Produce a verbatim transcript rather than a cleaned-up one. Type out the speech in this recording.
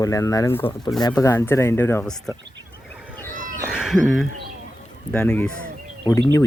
എന്നാലും കുഴപ്പമില്ല. ഞാൻ ഇപ്പോൾ കാണിച്ചത് അതിന്റെ ഒരു അവസ്ഥ. ഇതാണ് ഗീസ്, ഒടിഞ്ഞു പോയി.